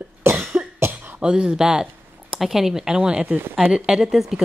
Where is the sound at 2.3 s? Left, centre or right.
Centre.